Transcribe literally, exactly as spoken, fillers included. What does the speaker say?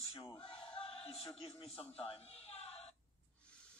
If you, if you give me some time.